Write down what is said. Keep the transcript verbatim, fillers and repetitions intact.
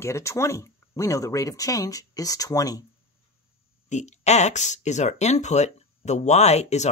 Get a twenty. We know the rate of change is twenty. The X is our input, the Y is our